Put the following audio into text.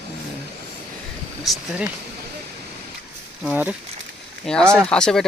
मस्त रे. अरे हे असं असं बेटा.